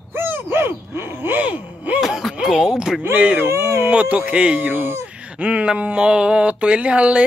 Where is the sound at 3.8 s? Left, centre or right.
Right.